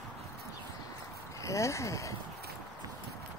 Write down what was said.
Good.